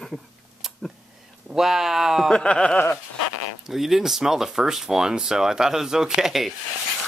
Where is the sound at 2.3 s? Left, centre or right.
Centre.